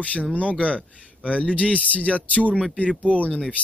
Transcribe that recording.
Много людей сидят, тюрьмы переполнены.